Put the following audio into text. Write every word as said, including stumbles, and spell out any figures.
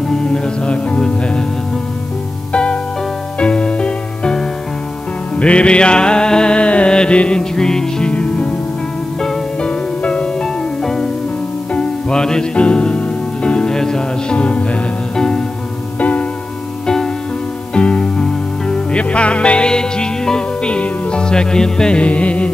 As I could have. Maybe I didn't treat you quite as good as I should have. If I made you feel second best.